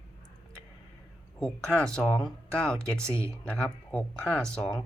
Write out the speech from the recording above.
652974 นะครับ 652